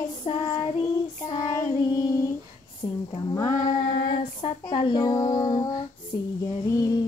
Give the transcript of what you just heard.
Sari-sari, singkamas sa talong, sigarilyo.